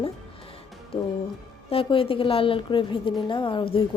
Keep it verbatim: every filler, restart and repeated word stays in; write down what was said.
না। তো দেখো, এদিকে লাল লাল করে ভেজে নিলাম। আর দুই।